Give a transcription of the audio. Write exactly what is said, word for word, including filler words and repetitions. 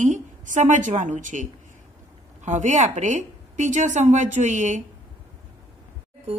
સમજવાનું છે. હવે આપણે બીજો સંવાદ જોઈએ.